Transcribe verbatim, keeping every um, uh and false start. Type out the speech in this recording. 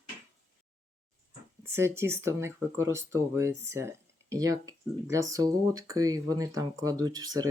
Це тісто в них використовується як для солодкої, вони там кладуть всередину.